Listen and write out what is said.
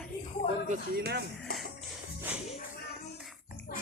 คนก็สีน้ำ